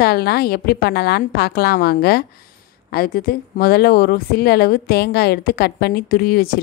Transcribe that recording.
சால்னா எப்படி பண்ணலான்னு பார்க்கலாம் வாங்க. அதுக்கு முதல்ல ஒரு சில்லளவு தேங்காய் எடுத்து கட் பண்ணி துருவி வச்சுருக்கேன்.